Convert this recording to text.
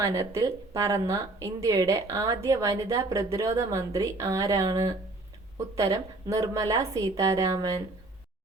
വിമാനത്തിൽ പറന്ന ഇന്ത്യയുടെ ആദ്യ വനിതാ പ്രതിരോധ മന്ത്രി ആരാണ്? ഉത്തരം: നിർമ്മല സീതാരാമൻ.